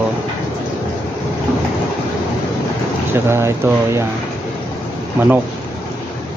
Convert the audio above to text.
Tsaka ito, yan, manok.